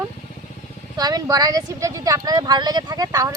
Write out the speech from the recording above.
Soybean বড়ার রেসিপিটা যদি আপনাদের ভালো লেগে থাকে তাহলে।